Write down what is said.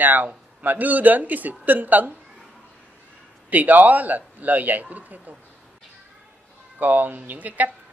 Nào mà đưa đến cái sự tinh tấn thì đó là lời dạy của Đức Thế Tôn. Còn những cái cách.